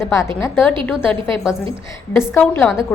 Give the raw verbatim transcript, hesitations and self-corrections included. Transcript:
பார்த்தீங்கன்னா thirty to thirty five percentage டிஸ்கவுண்ட்டில் வந்து.